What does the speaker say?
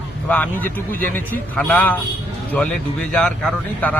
তবে আমি যেটুকু জেনেছি, থানা জলে ডুবে যাওয়ার কারণেই তারা।